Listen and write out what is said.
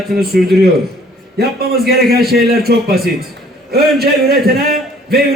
Hayatını sürdürüyor. Yapmamız gereken şeyler çok basit. Önce üretene ve